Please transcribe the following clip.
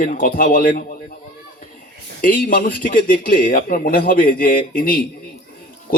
কথা বলেন। এই মানুষটিকে দেখলে আপনার মনে হবে যে ইনি।